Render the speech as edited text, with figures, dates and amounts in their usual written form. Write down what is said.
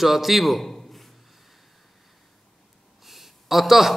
Ativa. Atah.